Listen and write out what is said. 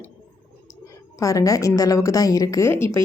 பாருங்கள், இந்த அளவுக்கு தான் இருக்குது. இப்போ.